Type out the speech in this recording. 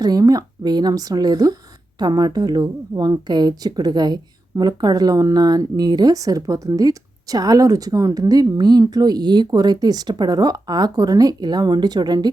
ఏమీ వేయనవసరం లేదు. టమాటాలు, వంకాయ, చిక్కుడుకాయ, ములక్కాడలో ఉన్న నీరే సరిపోతుంది. చాలా రుచిగా ఉంటుంది. మీ ఇంట్లో ఏ కూర అయితే ఇష్టపడరో ఆ కూరని ఇలా వండి చూడండి.